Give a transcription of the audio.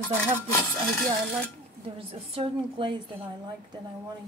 I have this idea, I like, there's a certain glaze that I like that I want to